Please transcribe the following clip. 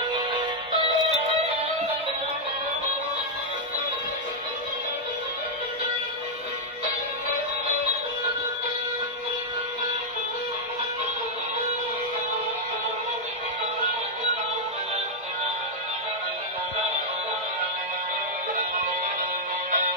(no speech)